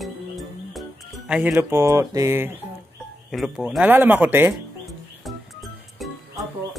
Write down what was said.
Ay, hello po, te. Hello po. Naalala mo ako, te? Opo.